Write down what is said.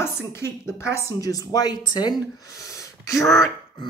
Mustn't keep the passengers waiting.